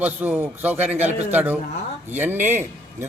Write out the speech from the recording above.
Bus సౌకర్యం కల్పిస్తాడు. ఇవన్నీ.